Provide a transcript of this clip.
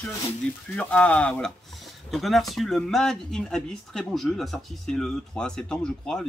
Des plures. Ah, voilà. Donc on a reçu le Made in Abyss, très bon jeu. La sortie c'est le 3 septembre je crois.